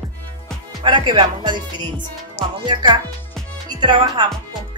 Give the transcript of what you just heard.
Para que veamos la diferencia. Nos vamos de acá y trabajamos con